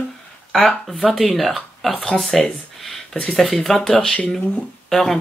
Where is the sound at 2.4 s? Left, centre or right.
Centre.